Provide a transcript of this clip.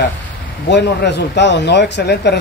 Buenos resultados, no excelentes.